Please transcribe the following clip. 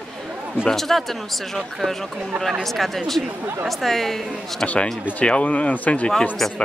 Da. Niciodată nu se joc jocul mumur la nescadăncii. Asta e, știu. Așa e? Deci ei au în sânge chestia asta.